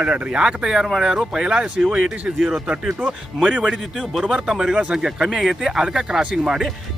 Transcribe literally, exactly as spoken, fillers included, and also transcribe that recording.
ಮಾಡ್ಯಾಡ್ರಿ. ಯಾಕೆ ತಯಾರು ಮಾಡ್ಯಾರು? ಪೈಲಾ C O eighty C zero thirty two ಮರಿ ಹೊಡಿತಿತ್ತು. ಬರ್ಬರ್ತಾ ಮರಿಗಳ ಸಂಖ್ಯೆ ಕಮ್ಮಿ ಆಗೈತಿ. ಅದಕ್ಕೆ ಕ್ರಾಸಿಂಗ್ ಮಾಡಿ.